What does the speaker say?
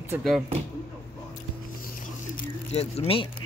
To go get the meat.